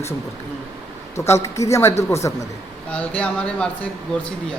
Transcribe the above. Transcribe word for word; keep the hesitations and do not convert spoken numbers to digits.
সম্পর্কে। তো কালকে কি দিয়ে মারধর করছে আপনাদের? কালকে আমারে মারছে গরসি দিয়া।